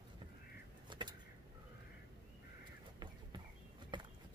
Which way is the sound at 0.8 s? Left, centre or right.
Centre.